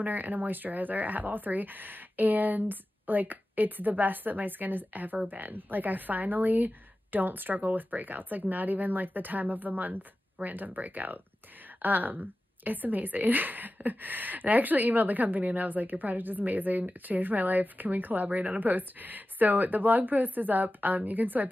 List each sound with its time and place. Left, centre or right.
0.0 s a woman's voice: right